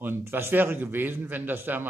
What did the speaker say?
Und was wäre gewesen, wenn das damals